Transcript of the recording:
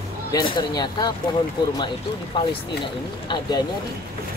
Dan ternyata pohon kurma itu di Palestina ini adanya di